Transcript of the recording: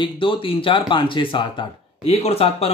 1 2 3 4 5 6 7 8। 1 और 7 पर।